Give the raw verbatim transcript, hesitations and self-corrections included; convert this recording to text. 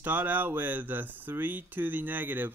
Start out with a three to the negative.